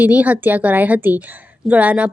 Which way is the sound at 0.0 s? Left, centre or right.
Right.